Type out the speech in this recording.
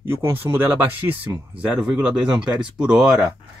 E o consumo dela é baixíssimo, 0,2 amperes por hora.